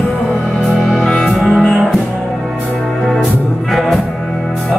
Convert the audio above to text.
Soon that